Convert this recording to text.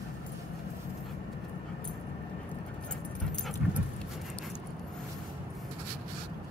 (no speech)